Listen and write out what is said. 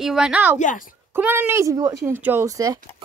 You right now? Yes. Come on the news if you're watching this, Josie.